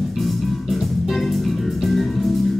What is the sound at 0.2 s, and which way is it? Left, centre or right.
Music, centre.